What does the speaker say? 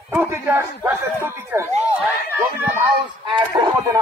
Two teachers versus two teachers. Rabindranath House and Jasimuddin.